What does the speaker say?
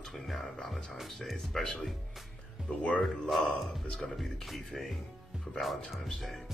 Between now and Valentine's Day, especially the word love is going to be the key thing for Valentine's Day.